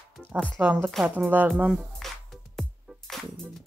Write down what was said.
Aslanlı kadınlarının.